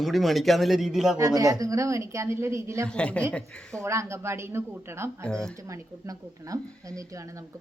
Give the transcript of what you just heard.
കൂടി മണിക്കാന്നുള്ള രീതിയിലാ പോകുന്നല്ലേ? അതും കൂടെ മേടിക്കാന്നുള്ള രീതിയിലാണ് പോകുന്നത്. ഇപ്പോൾ അങ്കമ്പാടിയിൽ നിന്ന് കൂട്ടണം, അത് കഴിഞ്ഞിട്ട് മണിക്കൂട്ടിനെ കൂട്ടണം, എന്നിട്ട് വേണം നമുക്ക്.